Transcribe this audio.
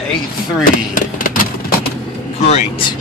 8-3. Great.